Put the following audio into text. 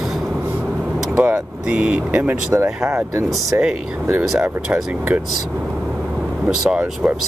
But the image that I had didn't say that it was advertising Goods Massage website.